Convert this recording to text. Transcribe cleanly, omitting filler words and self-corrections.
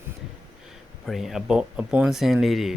frame အပေါ်အပွန်းစင်းလေးတွေ။